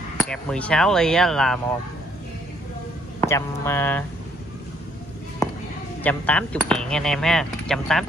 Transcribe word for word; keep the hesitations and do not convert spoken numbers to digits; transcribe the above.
Kẹp mười sáu ly á là một trăm trăm tám mươi ngàn anh em ha, một trăm tám.